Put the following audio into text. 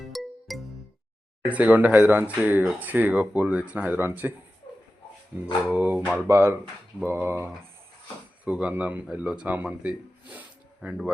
Friends, ఇగోండి హైదరాబాద్ నుంచి వచ్చి ఇగో పూలు తెచ్చిన హైదరాబాద్ నుంచి. ఇంకో మల్బార్ సుగంధం, ఎల్లో చామంతి అండ్.